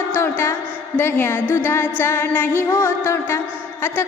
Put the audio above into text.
तोटा, दह्या दुधाचा नाही हो तोटा. आता.